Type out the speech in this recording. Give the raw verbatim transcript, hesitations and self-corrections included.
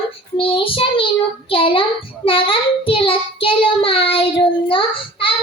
മീശ മിനുക്കലും നഖം തിളക്കലുമായിരുന്നു.